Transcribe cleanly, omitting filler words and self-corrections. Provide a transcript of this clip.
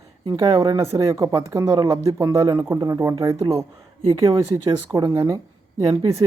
ఇంకా ఎవరైనా సరే ఈ యొక్క పథకం ద్వారా లబ్ధి పొందాలి అనుకుంటున్నటువంటి రైతులు ఈకేవైసీ చేసుకోవడం కానీ, ఎన్పిసిఐ.